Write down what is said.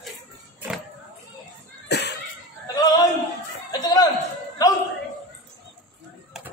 Kanan. Down.